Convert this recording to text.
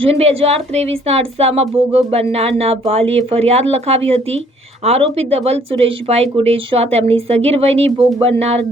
જૂન 2023ના અરસામાં ભોગ બનનારના વાલીએ ફરિયાદ લખાવી હતી. આરોપી ધવલ સુરેશભાઈ કુડેચા તેમની સગીર વયની ભોગ બનનાર.